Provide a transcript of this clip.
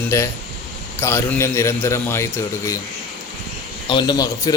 കാരുണ്യം നിരന്തരമായി തേടുകയും അവന്റെ.